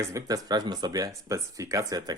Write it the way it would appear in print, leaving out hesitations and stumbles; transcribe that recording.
Jak zwykle sprawdźmy sobie specyfikację.